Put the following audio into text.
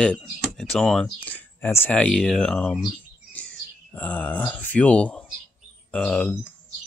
It's on. That's how you fuel.